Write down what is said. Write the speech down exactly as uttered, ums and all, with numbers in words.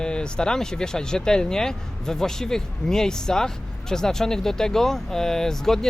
Staramy się wieszać rzetelnie we właściwych miejscach przeznaczonych do tego, zgodnie.